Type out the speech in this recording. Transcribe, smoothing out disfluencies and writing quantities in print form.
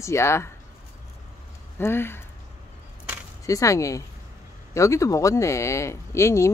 야. 에휴, 세상에. 여기도 먹었네. 얘는.